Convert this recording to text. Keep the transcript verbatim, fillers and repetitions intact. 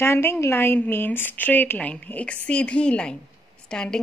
Standing line means straight line, एक सीधी line. Standing.